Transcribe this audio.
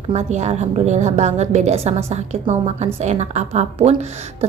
Nikmat ya, alhamdulillah banget. Beda sama sakit, mau makan seenak apapun.